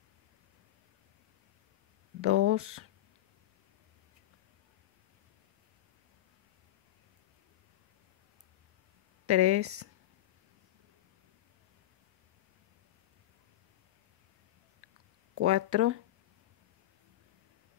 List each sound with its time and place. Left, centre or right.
2.2 s speech: right
9.2 s speech: right
15.3 s speech: right